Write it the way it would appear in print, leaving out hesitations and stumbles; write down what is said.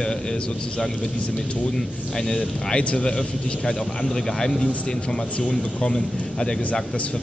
Sozusagen über diese Methoden eine breitere Öffentlichkeit, auch andere Geheimdienste Informationen bekommen, hat er gesagt, das